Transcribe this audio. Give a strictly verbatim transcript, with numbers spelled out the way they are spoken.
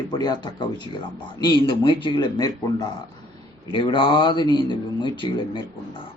படியாக தக்க வச்சுக்கலாம்பா. நீ இந்த முயற்சிகளை மேற்கொண்டா, இடைவிடாது நீ இந்த முயற்சிகளை மேற்கொண்டா.